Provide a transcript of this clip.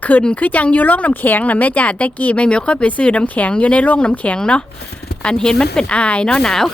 ขึ้นคือจังอยู่โรงน้ำแข็งนะแม่จ้าแต่กี้แม่เหมียวค่อยไปซื้อน้ำแข็งอยู่ในโรงน้ำแข็งเนาะ อันเห็นมันเป็นอายเนาะหนาว